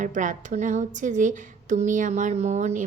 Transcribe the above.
প্রার্থনা হচ্ছে যে তুমি আমার মন।